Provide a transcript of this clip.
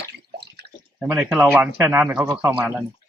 แต่ไม่ได้แค่เราวางแช่น้ำเนี่ยเขาก็เข้ามาแล้วนี่